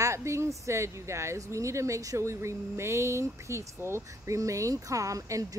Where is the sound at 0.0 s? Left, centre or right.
Right.